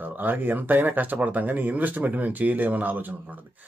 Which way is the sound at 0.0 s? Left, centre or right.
Right.